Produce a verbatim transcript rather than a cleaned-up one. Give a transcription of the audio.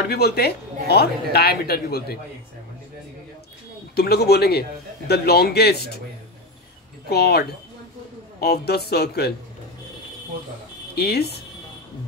भी बोलते हैं और डायमीटर भी बोलते हैं। तुम लोग को बोलेंगे the longest chord of the circle is।